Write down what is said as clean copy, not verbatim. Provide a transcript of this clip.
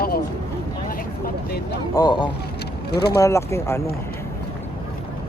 Oo. Mga expat din, no? Oo. Pero malalaking ano.